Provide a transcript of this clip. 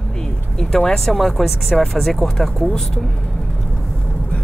Então essa é uma coisa que você vai fazer, cortar custo.